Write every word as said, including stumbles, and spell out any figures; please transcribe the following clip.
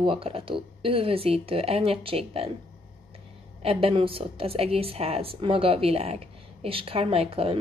Jóakaratú, üdvözítő ernyedtségben? Ebben úszott az egész ház, maga a világ, és Carmichael.